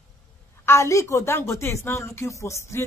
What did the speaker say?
Aliko Dangote is now looking for straight.